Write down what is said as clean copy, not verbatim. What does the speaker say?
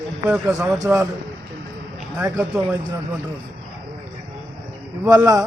31 సంవత్సరాలు నాయకత్వం వహించినటువంటి రోజు. ఇవాళ.